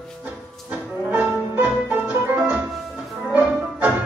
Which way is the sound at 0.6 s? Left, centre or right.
Right.